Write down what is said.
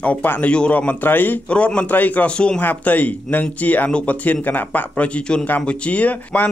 ឧបនាយករដ្ឋមន្ត្រី រដ្ឋមន្ត្រីក្រសួងមហាផ្ទៃ និងជាអនុប្រធានគណបក្សប្រជាជនកម្ពុជា បាន។